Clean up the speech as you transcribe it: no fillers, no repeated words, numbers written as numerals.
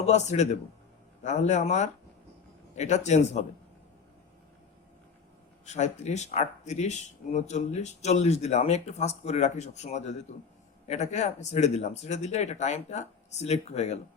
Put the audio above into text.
আর ছেড়ে দেব, তাহলে আমার এটা চেঞ্জ হবে। 37, 38, 39, 40 দিলাম। আমি একটু ফাস্ট করে রাখি সবসময় যেহেতু। এটাকে আপনি ছেড়ে দিলাম, ছেড়ে দিলে এটা টাইমটা সিলেক্ট হয়ে গেল।